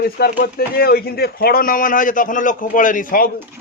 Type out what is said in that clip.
পরিষ্কার করতে যে ওইখান থেকে খড়ও নামানো হয়েছে, তখনও লক্ষ্য পড়েনি সব।